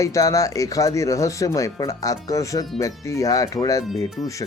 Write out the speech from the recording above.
विवाहितांना एखादी रहस्यमय पण आकर्षक व्यक्ती ह्या आठवड्यात भेटू शकते.